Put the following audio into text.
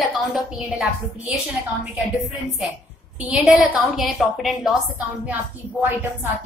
Account और P&L appropriation account में क्या डिफरेंस है? P&L account यानी profit and loss account में आपकी वो आइटम्स आती